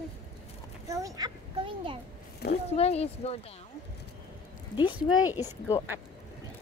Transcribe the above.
Going up, going down. This way is go down. This way is go up.